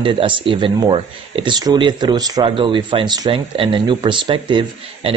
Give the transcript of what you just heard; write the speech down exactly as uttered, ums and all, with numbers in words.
Us even more. It is truly through struggle we find strength and a new perspective, and